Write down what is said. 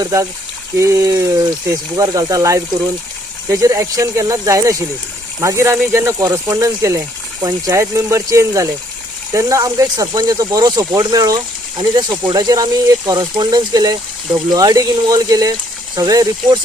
करता की फेसबुकार घालता लायव्ह करून, तेजेर एक्शन केन्नाच जायनाशिल्ली. मागीर आमी जेन्ना कॉरस्पॉन्डन्स केलें, पंचायत मेंबर चेंज जाले, तेन्ना आमकां एक सरपंचाचो बरो सपोर्ट मेळ्ळो आनी त्या सपोर्टाचेर आमी एक कॉरस्पॉन्डन्स केलें, WRDक इनवॉल्व केले, सगळे रिपोर्ट्स.